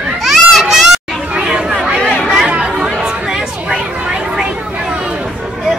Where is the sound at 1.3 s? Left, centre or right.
Centre.